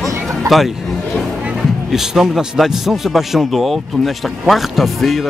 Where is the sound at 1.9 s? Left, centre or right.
Centre.